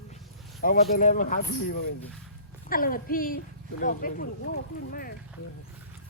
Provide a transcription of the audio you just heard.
เอามาแต่แลนมาหาพี่มาเป็น ตะเลิดพี่ออกไปฝุ่นโง่ขึ้นมา